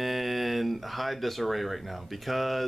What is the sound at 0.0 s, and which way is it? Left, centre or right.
Speech, centre.